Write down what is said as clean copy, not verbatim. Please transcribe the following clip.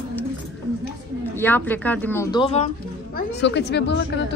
Ea a plecat din Moldova. Сколько тебе было, когда ты